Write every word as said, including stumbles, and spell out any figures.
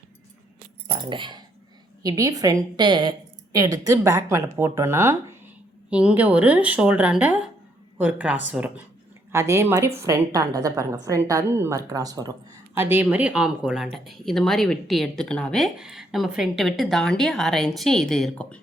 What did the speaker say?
பாருங்கள், இப்படி ஃப்ரண்ட்டு எடுத்து பேக் மேலே போட்டோன்னா இங்கே ஒரு ஷோல்டராண்ட ஒரு கிராஸ் வரும். அதே மாதிரி ஃப்ரண்ட்டாண்ட அதை பாருங்கள், ஃப்ரண்ட்டாண்டு இந்த மாதிரி கிராஸ் வரும். அதே மாதிரி ஆம் கோலாண்ட இது மாதிரி வெட்டி எடுத்துக்கினாவே நம்ம ஃப்ரண்ட்டை விட்டு தாண்டி அரை இன்ச்சு இது இருக்கும்.